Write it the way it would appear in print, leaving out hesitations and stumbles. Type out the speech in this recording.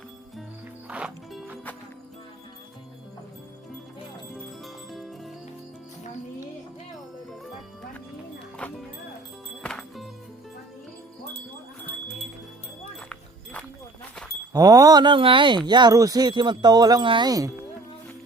วันนี้ วันนี้นะนี่เด้อ วันนี้งดอาหารเย็น อ๋อ นั่นไงหญ้ารูซี่ที่มันโตแล้วไง